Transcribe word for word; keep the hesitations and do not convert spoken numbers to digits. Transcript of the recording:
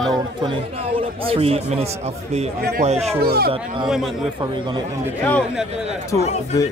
Now twenty-three minutes of play. I'm quite sure that um, the referee gonna indicate to the